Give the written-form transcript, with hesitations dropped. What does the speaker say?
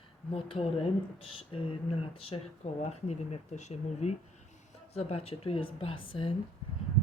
Motorem na trzech kołach, nie wiem, jak to się mówi. Zobaczcie, tu jest basen.